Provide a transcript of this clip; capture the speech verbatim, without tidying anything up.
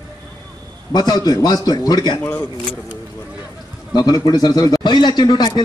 बचावतोय, वाचतोय थोडक्यात. धावफलक पुढे सरसर. पहिला चेंडू टाकेल.